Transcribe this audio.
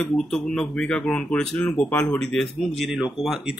গুরুত্বপূর্ণ ভূমিকা গ্রহণ করেছিলেন গোপাল হরি দেশমুখ, যিনি লোকহিত।